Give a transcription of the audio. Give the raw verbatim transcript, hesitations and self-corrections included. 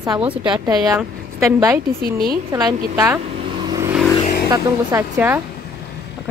Sawo sudah ada yang standby di sini selain kita. Kita tunggu saja.